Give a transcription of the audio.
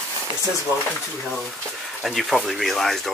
It says welcome to hell. And you probably realised.